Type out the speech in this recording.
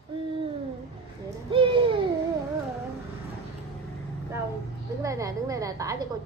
Vậy đó. Đâu, đứng đây nè, tả cho cô.